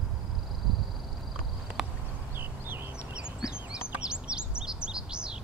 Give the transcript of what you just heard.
(no speech)